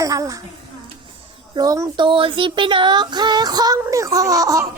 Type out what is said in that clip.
ลาลา ลงตัวสิไปน้องขายของในคอ